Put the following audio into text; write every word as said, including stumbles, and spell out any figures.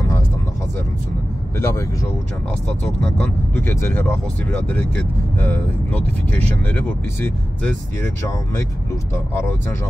Հայաստան նախաձեռնությունը։ Դե լավ եք ժողովուրդ ջան, Աստված օգնական, դուք էլ ձեր հեռախոսի վրա դրեք այդ notification-ները, որպեսզի ձեզ երեք ժամը մեկ լուր տա, առավոտյան։